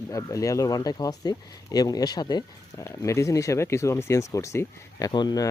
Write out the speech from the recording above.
লেয়ারের ওয়ানটাই খাওয়াচ্ছি এবং এর সাথে মেডিসিন হিসেবে কিছু আমি চেঞ্জ করছি। এখন।